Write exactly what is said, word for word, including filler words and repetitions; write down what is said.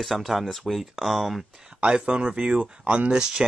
Sometime this week. Um, iPhone review on this channel.